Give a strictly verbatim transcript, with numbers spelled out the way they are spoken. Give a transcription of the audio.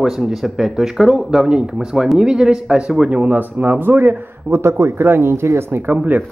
восемьдесят пять точка ру. Давненько мы с вами не виделись, а сегодня у нас на обзоре вот такой крайне интересный комплект.